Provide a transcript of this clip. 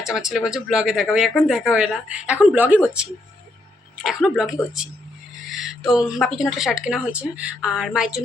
আমার ছেলে বলছে ব্লগে দেখাবে, এখন দেখা হবে না, এখন ব্লগই করছি, এখনও ব্লগই করছি। তো বাপির জন্য একটা শার্ট কেনা হয়েছে, আর মায়ের জন্য।